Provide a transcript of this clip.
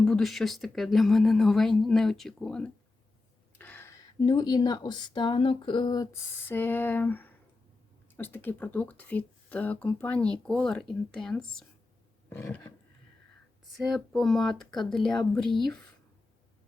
Буду щось таке для мене нове, неочікуване. Ну і наостанок це ось такий продукт від компанії Color Intense. Це помадка для брів.